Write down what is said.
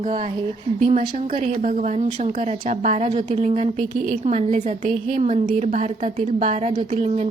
आहे. भीमाशंकर हे भगवान शंकराच्या 12 ज्योतिर्लिंगांपैकी एक मानले जाते. हे मंदिर भारतातील 12 ज्योतिर्लिंगांपैकी.